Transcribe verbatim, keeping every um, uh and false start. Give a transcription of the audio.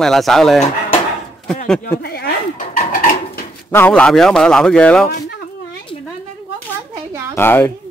Này là sợ liền. Nó không làm gì đó mà nó làm thấy ghê lắm. Nó không ấy mà nó nó quấn quấn theo giờ. Ừ.